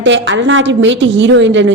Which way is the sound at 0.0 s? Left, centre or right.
Right.